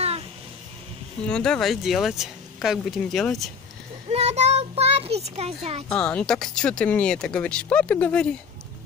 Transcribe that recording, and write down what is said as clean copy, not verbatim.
Ну, давай делать. Как будем делать? Надо папе сказать. А, ну так что ты мне это говоришь? Папе говори.